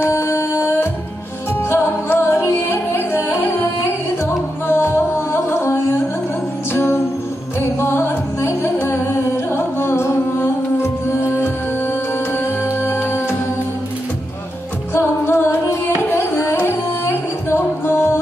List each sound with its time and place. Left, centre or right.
0.0 s music: left
4.6 s music: left
12.8 s music: left
15.0 s music: left